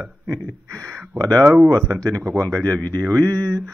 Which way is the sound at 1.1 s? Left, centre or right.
Right.